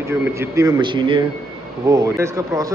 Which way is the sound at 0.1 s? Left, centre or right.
Centre.